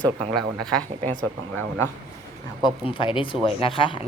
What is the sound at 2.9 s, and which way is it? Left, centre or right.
A woman's voice, left.